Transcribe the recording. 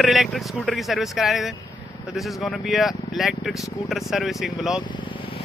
Electric scooter की service कराने थे, तो this is gonna be a electric scooter servicing vlog.